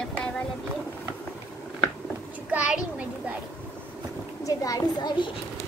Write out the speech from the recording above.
Fly वाला भी है, जुगाड़ी में जुगाड़ी, जुगाड़ू सॉरी।